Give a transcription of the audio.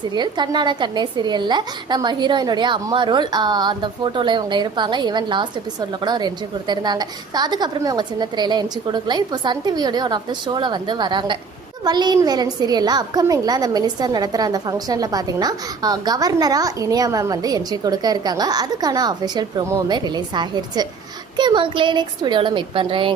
Serial கண்ணான கண்ணே சீரியலில் நம்ம ஹீரோயினுடைய அம்மா ரோல் அந்த ஃபோட்டோவில் இவங்க இருப்பாங்க. ஈவன் லாஸ்ட் எபிசோடில் கூட ஒரு என்ட்ரி கொடுத்துருந்தாங்க. ஸோ அதுக்கப்புறமே அவங்க சின்ன திரையில என்ட்ரி கொடுக்கல. இப்போ சன் டிவியோடைய one of the ஷோவில் வந்து வராங்க. வள்ளியின் வேலன் சீரியலில் அப்கமிங்கில் அந்த மினிஸ்டர் நடத்துகிற அந்த ஃபங்க்ஷனில் பார்த்தீங்கன்னா கவர்னராக இனியா மேம் வந்து என்ட்ரி கொடுக்க இருக்காங்க. அதுக்கான அஃபிஷியல் ப்ரோமோவுமே ரிலீஸ் ஆகிருச்சு. ஓகே மக்களே, நெக்ஸ்ட் வீடியோவில் மீட் பண்ணுறேன்.